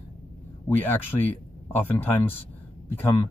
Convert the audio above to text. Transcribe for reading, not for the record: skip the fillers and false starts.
We actually oftentimes become